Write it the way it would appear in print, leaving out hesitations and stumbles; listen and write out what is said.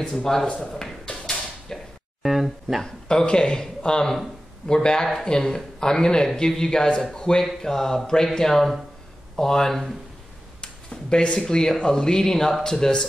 Get some Bible stuff up here. Yeah. And now. Okay, we're back, and I'm going to give you guys a quick breakdown on basically a leading up to this.